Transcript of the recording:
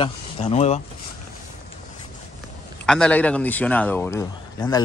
Está nueva. Anda el aire acondicionado, boludo. Le anda el